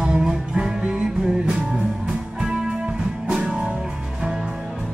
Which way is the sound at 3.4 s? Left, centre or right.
Centre.